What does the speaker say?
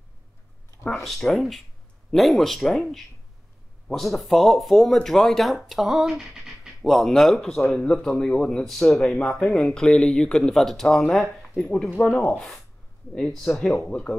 That was strange. Name was strange. Was it a former dried out tarn? Well, no, because I looked on the Ordnance Survey mapping and clearly you couldn't have had a tarn there. It would have run off. It's a hill that goes.